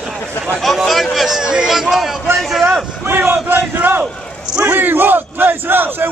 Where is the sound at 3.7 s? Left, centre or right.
Right.